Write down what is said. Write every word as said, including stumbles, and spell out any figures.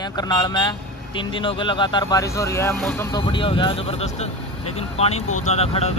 करनाल में तीन दिन हो गए लगातार बारिश हो रही है। मौसम तो बढ़िया हो गया ज़बरदस्त, लेकिन पानी बहुत ज़्यादा खड़ा हो गया।